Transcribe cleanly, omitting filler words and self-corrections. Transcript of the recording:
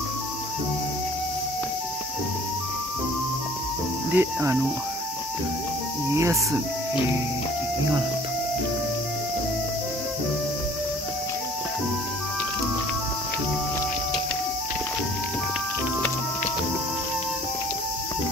で、家康、いがなと。